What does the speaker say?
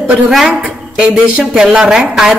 ഒരു റാങ്ക് ഏകദേശം കേരള റാങ്ക്.